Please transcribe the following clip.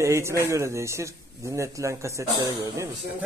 Eğitime göre değişir. Dinletilen kasetlere göre, değil mi?